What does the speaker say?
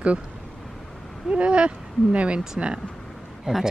Go. No internet. Okay.